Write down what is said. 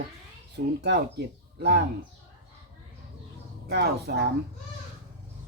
097 ล่าง 93